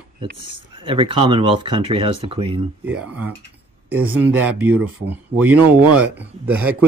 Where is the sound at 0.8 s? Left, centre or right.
Centre.